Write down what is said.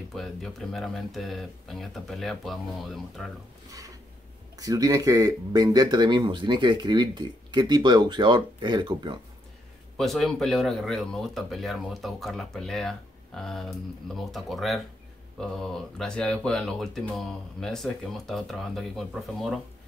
Y pues Dios primeramente en esta pelea podamos demostrarlo. Si tú tienes que venderte a ti mismo, si tienes que describirte, ¿qué tipo de boxeador es el Escorpión? Pues soy un peleador aguerrido, me gusta pelear, me gusta buscar las peleas, no me gusta correr. Pero gracias a Dios, pues en los últimos meses que hemos estado trabajando aquí con el profe Moro,